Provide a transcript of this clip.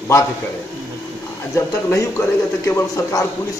बाध्य करें। जब तक नहीं करेंगे तो केवल सरकार पुलिस।